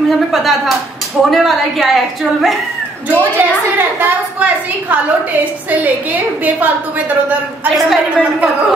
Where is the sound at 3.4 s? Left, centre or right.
Right.